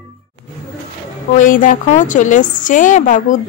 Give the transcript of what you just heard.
ও এই দেখো চলে এসছে বাবুর।